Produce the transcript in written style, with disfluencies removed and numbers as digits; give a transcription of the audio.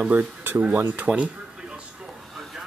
Numbered to 120.